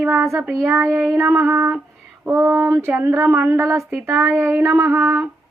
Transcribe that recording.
నివాసప్రియాయై నమః. ఓం చంద్రమండలస్థితాయై నమః.